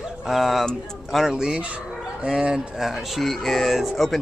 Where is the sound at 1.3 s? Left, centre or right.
Centre.